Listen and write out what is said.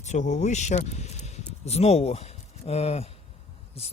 Цього вища. Знову.